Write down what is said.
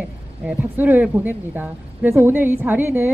박수를 보냅니다. 그래서 오늘 이 자리는